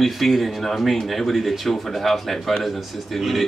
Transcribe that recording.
Feeling, you know what I mean? Everybody they chill for the house like brothers and sisters.